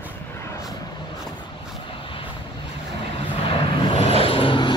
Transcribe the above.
(no speech)